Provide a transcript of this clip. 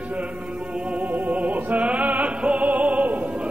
J'aime nos.